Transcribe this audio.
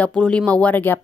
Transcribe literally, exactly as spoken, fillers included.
puluh lima warga.